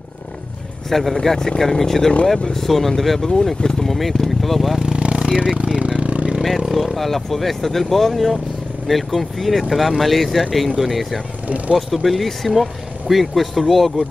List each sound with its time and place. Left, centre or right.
0.8 s speech: centre
4.9 s a sound: right
6.7 s speech: centre
11.4 s speech: right
11.7 s speech: centre